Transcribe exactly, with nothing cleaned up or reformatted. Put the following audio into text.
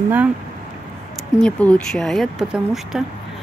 Она не получает, потому что